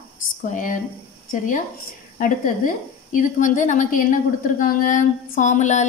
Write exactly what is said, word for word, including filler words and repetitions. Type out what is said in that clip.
square. சரியா? அடுத்தது இதுக்கு வந்து நமக்கு என்ன கொடுத்துருக்காங்க ஃபார்முலா?